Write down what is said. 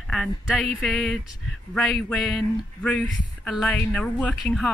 And David, Raywin, Ruth, Elaine, they're all working hard.